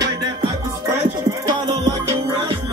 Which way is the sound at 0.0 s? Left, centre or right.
Centre.